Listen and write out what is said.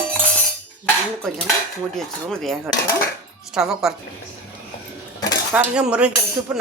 இன்னும் கொஞ்சம் மூடி வச்சுருவோம், வேகட்டும். ஸ்டவ்வை குறைச்சி பாருங்கள், முருங்கைக்கீரை சூப்பு.